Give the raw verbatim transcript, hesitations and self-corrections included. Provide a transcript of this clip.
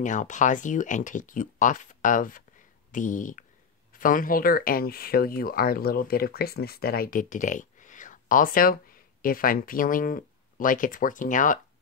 Now pause you and take you off of the phone holder and show you our little bit of Christmas that I did today. Also, if I'm feeling like it's working out,